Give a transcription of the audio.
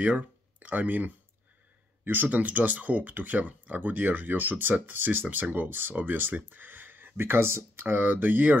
Year. I mean, you shouldn't just hope to have a good year, you should set systems and goals, obviously. Because the year